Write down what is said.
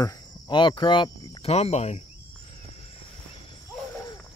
All crop combine.